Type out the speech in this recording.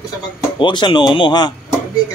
Huwag sa noo mo, ha? Hindi.